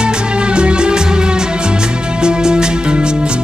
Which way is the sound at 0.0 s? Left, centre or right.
Right.